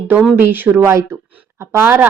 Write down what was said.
ದೊಂಬಿ ಶುರುವಾಯಿತು. ಅಪಾರ.